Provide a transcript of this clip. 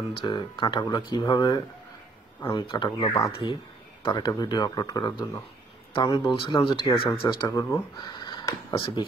যে কাঁটাগুলো কিভাবে আমি কাঁটাগুলো বাঁধি তার একটা ভিডিও আপলোড করার জন্য। তা আমি বলছিলাম যে ঠিক আছে, আমি চেষ্টা করব আজকে।